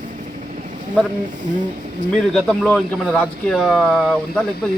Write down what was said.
మరి మీరు గతంలో ఇంకేమైనా రాజకీయ ఉందా లేకపోతే?